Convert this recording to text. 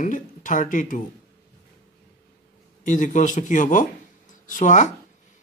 32 is equals to কি হ'ব চোৱা।